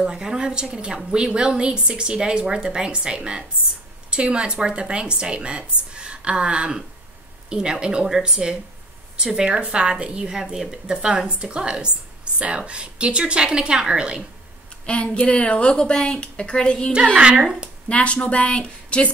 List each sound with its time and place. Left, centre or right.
0.0 s a woman's voice: centre
14.9 s speech: left
16.9 s a woman's voice: right
17.8 s speech: left